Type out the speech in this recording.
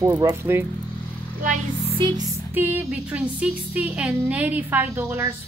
For roughly? Like 60, between $60 and $85.